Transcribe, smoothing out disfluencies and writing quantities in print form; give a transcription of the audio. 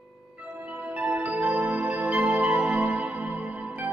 (no speech)